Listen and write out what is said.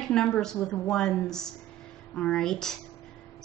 Numbers with ones. All right.